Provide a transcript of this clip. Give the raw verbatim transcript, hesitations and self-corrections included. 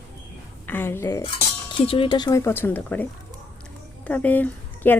আর খিচুড়িটা সবাই পছন্দ করে, তবে কি আর।